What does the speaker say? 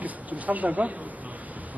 좀 살다가.